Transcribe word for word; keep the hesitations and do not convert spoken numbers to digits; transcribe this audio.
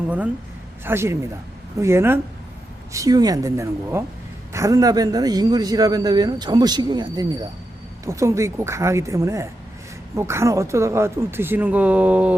거는 사실입니다. 그리고 얘는 식용이 안 된다는 거. 다른 라벤더는 English 라벤더 외에는 전부 식용이 안 됩니다. 독성도 있고 강하기 때문에 뭐 간혹 어쩌다가 좀 드시는 거.